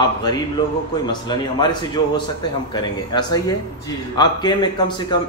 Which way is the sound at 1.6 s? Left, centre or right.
Centre.